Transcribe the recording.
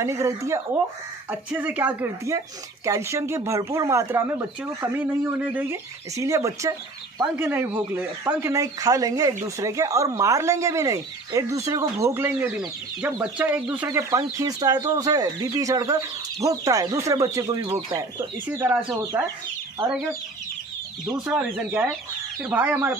रहती है वो अच्छे से क्या करती है, कैल्शियम की भरपूर मात्रा में बच्चे को कमी नहीं होने देगी, इसीलिए बच्चे पंख नहीं खा लेंगे एक दूसरे के और मार लेंगे भी नहीं, एक दूसरे को भोग लेंगे भी नहीं। जब बच्चा एक दूसरे के पंख खींचता है तो उसे बीपी चढ़कर भोगता है, दूसरे बच्चे को भी भोगता है। तो इसी तरह से होता है। और एक दूसरा रीज़न क्या है, फिर भाई हमारे।